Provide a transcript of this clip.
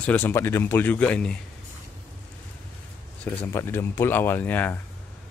Sudah sempat didempul juga ini. Sudah sempat didempul awalnya.